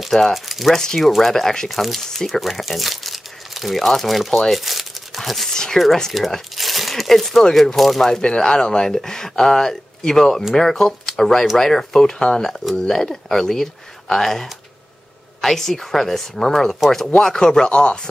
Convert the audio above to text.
Rescue Rabbit actually comes secret rare, and it's gonna be awesome. We're gonna pull a secret Rescue Rabbit. It's still a good pull in my opinion. I don't mind it. Evo Miracle, a Rider, Photon Lead, or Lead, Icy Crevice, Murmur of the Forest, Watt Cobra, awesome.